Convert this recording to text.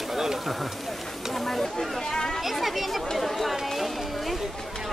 Esa viene pero para él.